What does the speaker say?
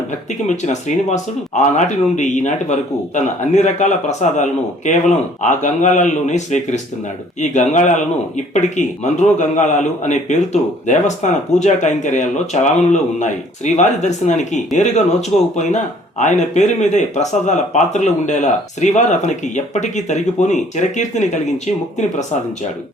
భక్తికి మెచ్చిన శ్రీనివాసుడు ఆనాటి నుండి ఈనాటి వరకు తన అన్ని రకాల ప్రసాదాలను కేవలం ఆ గంగాళాల్లోనే స్వీకరిస్తున్నాడు. ఈ గంగాళాలను ఇప్పటికీ మన్రో గంగాళాలు అనే పేరుతో దేవస్థాన పూజా కైంకర్యాల్లో చలామణిలో ఉన్నాయి. శ్రీవారి దర్శనానికి నేరుగా నోచుకోకపోయినా ఆయన పేరు మీదే ప్రసాదాల పాత్రలు ఉండేలా శ్రీవారు అతనికి ఎప్పటికీ తరిగిపోని చిరకీర్తిని కలిగించి ముక్తిని ప్రసాదించాడు.